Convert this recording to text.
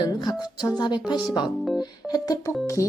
각 9,480원, 혜태 포키.